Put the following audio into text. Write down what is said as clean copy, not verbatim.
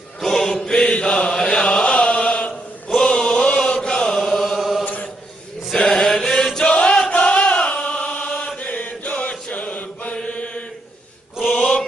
को पिलाया होगा, जहर जो जो शब्बर को।